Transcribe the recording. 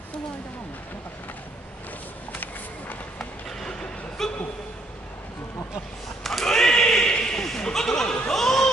その間はもうなかったです。